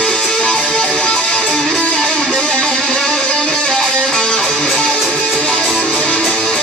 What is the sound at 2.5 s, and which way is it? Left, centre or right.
Music, left.